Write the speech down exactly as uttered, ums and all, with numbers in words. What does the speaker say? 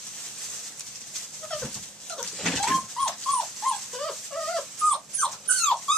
(no speech)